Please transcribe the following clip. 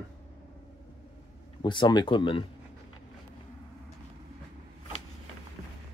With some equipment.